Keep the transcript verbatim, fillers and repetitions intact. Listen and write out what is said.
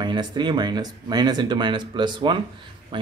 Minus three minus minus into minus plus one.